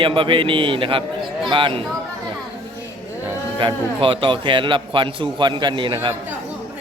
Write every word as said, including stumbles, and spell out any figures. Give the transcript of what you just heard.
ยมประเพณีนะครับ บ้าน การผูกคอต่อแขนรับขวัญสู่ขวัญกันนี่นะครับ